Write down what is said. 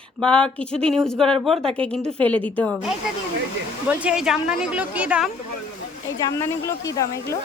বা কিছুদিন ইউজ করার পর তাকে কিন্তু ফেলে দিতে হবে। বলছি এই জামদানিগুলো কী দাম? এই জামদানিগুলো কী দাম এগুলো?